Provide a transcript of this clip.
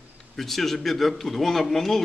Ведь все же беды оттуда. Он обманул.